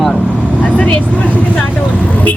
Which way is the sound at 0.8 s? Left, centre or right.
Left.